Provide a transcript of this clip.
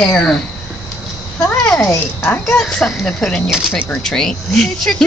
There. Hi, I got something to put in your trick or treat. Trick.